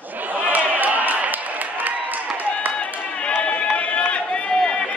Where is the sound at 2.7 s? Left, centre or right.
Left; by 4.9 s centre.